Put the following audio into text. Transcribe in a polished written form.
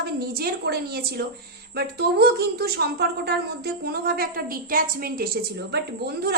নিজের করে নিয়েছিল, বাট তবুও কিন্তু সম্পর্কটার মধ্যে কোনোভাবে একটা ডিট্যাচমেন্ট এসেছিল। বাট বন্ধুরা,